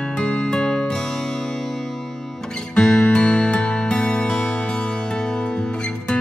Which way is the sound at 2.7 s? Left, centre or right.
Centre.